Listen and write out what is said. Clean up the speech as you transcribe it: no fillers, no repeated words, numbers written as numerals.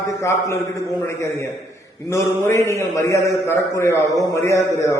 காத்துல விட்டுட்டு போகணும்னு நினைக்காதீங்க. இன்னொரு முறை நீங்கள் மரியாதை தரக்குறைவாகவோ மரியாதை குறைவாகவோ.